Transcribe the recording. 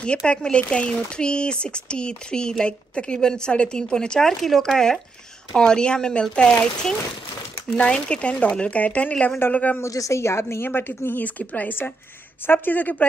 ये पैक में लेके आई हूँ 363, लाइक तकरीबन 3.5 3.75 किलो का है और ये हमें मिलता है I think 9 के $10 का है, 10-11 डॉलर का, मुझे सही याद नहीं है, बट इतनी ही इसकी प्राइस है। सब चीज़ों की प्राइस।